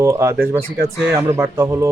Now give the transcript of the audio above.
দেশবাসীর কাছে আমরা বার্তা হলো।